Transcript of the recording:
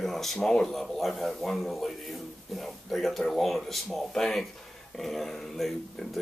On a smaller level, I've had one lady who, they got their loan at a small bank, and they